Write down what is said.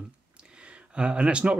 And that's not